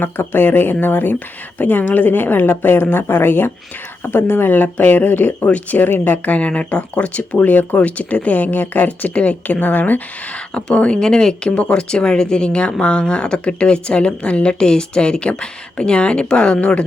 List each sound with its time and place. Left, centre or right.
0.0 s a woman's voice: left
10.5 s a woman's voice: centre